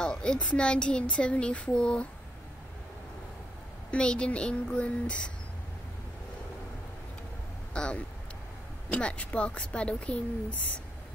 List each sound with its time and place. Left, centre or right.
0.0 s speech: centre
3.9 s speech: centre
7.7 s speech: centre